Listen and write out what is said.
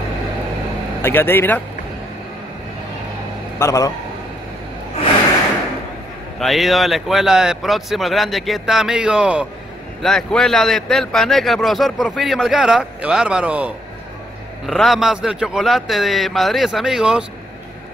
Ahí quédate ahí, mira. Bárbaro. Traído de la escuela de Próximo el Grande, aquí está, amigo. La escuela de Telpaneca, el profesor Porfirio Malgara. ¡Qué bárbaro! Ramas del chocolate de Madrid, amigos.